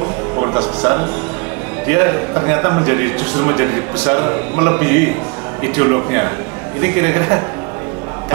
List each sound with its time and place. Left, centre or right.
0.6 s a man's voice: right